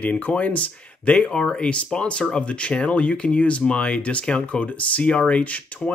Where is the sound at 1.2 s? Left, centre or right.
Left.